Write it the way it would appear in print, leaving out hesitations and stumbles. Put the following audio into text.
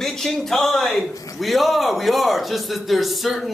Bitching time. We are. Just that there's certain.